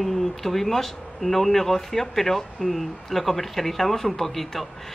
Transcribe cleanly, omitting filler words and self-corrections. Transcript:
Tuvimos no un negocio, pero lo comercializamos un poquito.